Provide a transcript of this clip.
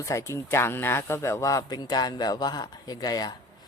สายจริงจังนะ ก็แบบว่าเป็นการแบบว่ายังไงอะ